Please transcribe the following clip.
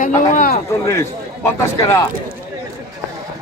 340, 50 কেনা।